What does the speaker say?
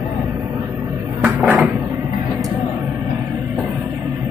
(no speech)